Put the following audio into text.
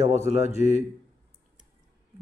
बाजूला जे.